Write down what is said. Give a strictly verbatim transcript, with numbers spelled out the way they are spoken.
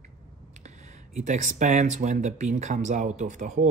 It expands when the pin comes out of the hole.